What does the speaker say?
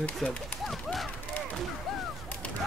Except.